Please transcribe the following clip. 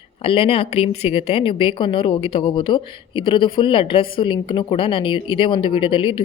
ಅಲ್ಲೇ ಆ ಕ್ರೀಮ್ ಸಿಗುತ್ತೆ. ನೀವು ಬೇಕು ಅನ್ನೋರು ಹೋಗಿ ತೊಗೋಬೋದು. ಇದ್ರದ್ದು ಫುಲ್ ಅಡ್ರೆಸ್ಸು, ಲಿಂಕ್ನು ಕೂಡ ನಾನು ಇದೇ ಒಂದು ವಿಡಿಯೋದಲ್ಲಿ.